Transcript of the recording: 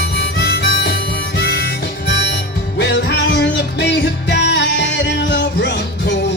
Well, our love may have died and love run cold.